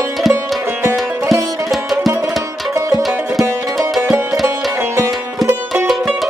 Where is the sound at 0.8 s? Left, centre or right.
Right.